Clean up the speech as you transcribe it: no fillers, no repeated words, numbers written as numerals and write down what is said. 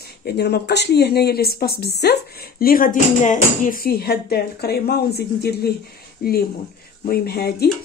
يعني راه ما بقاش ليا هنايا l'espace بزاف اللي غادي ندير فيه هاد الكريمة ونزيد ندير ليه الليمون. المهم هادي.